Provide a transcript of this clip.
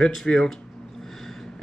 Pittsfield.